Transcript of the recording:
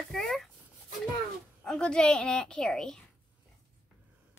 Parker, Uncle Jay, and Aunt Carrie.